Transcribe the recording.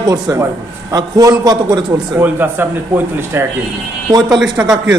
করছেন। ক্রয় করছি। আর খোল কত করে চলছে? খোল যাচ্ছে আপনি 45 টাকা কেজি। 45 টাকা কেজি।